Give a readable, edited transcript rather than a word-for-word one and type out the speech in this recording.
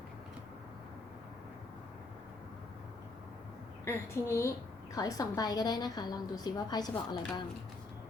อ่ะทีนี้ขออีก2ใบก็ได้นะคะ ลองดูซิว่าไพ่จะบอกอะไรบ้าง